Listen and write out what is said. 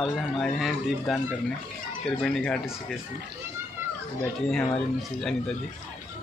आज हम आए हैं दीपदान करने त्रिवेणी घाट ऋषिकेश में। बैठी हैं हमारी मिसेज अनीता जी।